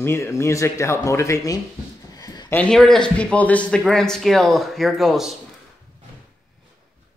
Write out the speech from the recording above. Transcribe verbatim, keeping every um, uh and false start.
Mu- music to help motivate me. And here it is, people. This is the grand scale. Here it goes.